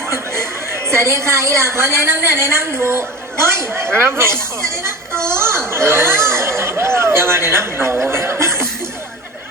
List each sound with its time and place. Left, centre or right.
0.1 s a woman's voice: right
5.2 s a sound: right
5.7 s speech: right